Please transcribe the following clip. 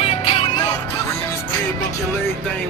Run in this crib and kill everything.